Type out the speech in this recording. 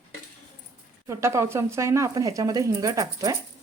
छोटा पाव चमचा आहे ना आपण ह्याच्यामध्ये हिंग टाकतोय.